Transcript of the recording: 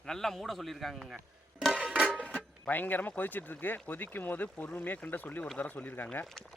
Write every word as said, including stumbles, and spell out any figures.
நல்லா மூட சொல்லியிருக்காங்கங்க. பயங்கரமாக கொதிச்சிட்டு இருக்கு. கொதிக்கும் போது பொறுமையாக கிண்ட சொல்லி ஒரு தடவை சொல்லியிருக்காங்க.